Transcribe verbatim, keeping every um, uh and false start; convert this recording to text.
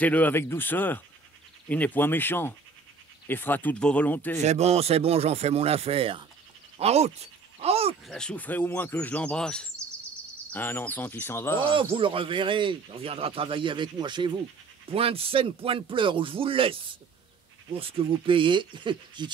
Traitez-le avec douceur. Il n'est point méchant et fera toutes vos volontés. C'est bon, c'est bon, j'en fais mon affaire. En route, en route. Ça souffrait au moins que je l'embrasse. Un enfant qui s'en va. Oh, vous le reverrez. Il reviendra travailler avec moi chez vous. Point de scène, point de pleurs, ou je vous le laisse. Pour ce que vous payez, j'y